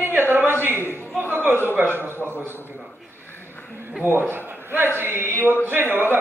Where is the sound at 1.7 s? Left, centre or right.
Right.